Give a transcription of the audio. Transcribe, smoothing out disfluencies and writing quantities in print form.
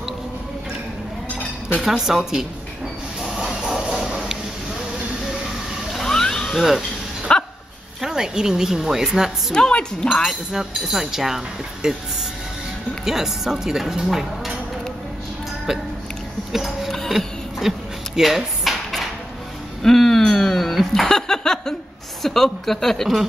But it's kind of salty. Look. Kind of like eating lihi moi. It's not sweet. No, it's not. It's not. It's not jam. It's yeah, it's salty like lihi moi. But yes. So good.